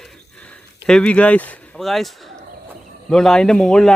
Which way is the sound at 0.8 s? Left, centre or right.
Centre.